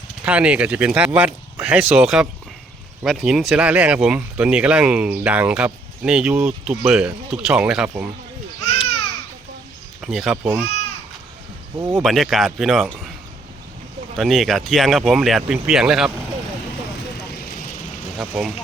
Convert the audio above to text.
ทางนี้ก็จะเป็นทางวัดไฮโซครับ วัดหินศิลาแรงครับผมตอนนี้กำลังดังครับนี่ยูทูบเบอร์ทุกช่องเลยครับผม นี่ครับผม โอ้บรรยากาศพี่น้อง ตอนนี้ก็เที่ยงครับผมแดดเปรี้ยงๆเลยครับ นี่ครับผม